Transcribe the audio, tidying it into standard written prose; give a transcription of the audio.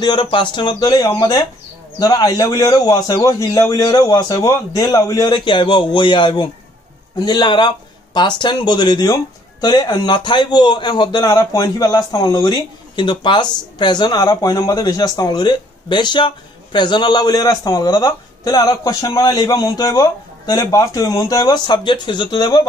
Ore past tense ot dóile yar mazé dóro I lla buli ore was aibo, he lla buli ore was aibo, they lla buli ore ki aibo? Were aibo. Endilla añára past tense bodoli diyum. Tóile no táibo en hoddé añára point híballa estemal no gorí, kintu past, present añára point or mazé beci estemal gorí, beci present olla buli ore estemal gorá de. Tóile añára question banaile íba muúntu aibo, tóile verb to be muúntu aibo, subject fisóttu zaibo.